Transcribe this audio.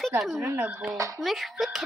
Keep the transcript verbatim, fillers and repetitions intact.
Dak nabbu. Mhux.